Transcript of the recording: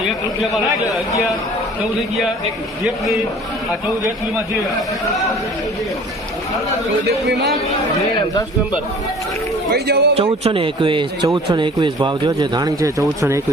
1 રૂપિયામાં 11, 14, 11, 21, આ 14 21માં છે. 14 21માં 10 નંબર. 1421, 1421 ભાવ થયો છે. ધાણી છે 1421.